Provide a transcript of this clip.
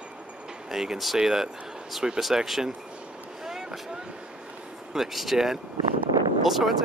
And you can see that sweeper section. There's Jen. Also, it's